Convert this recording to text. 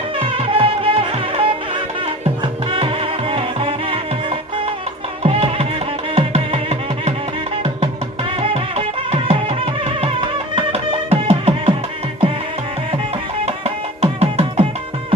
(no speech)